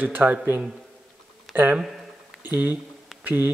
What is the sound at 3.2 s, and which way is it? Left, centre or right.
Speech, right.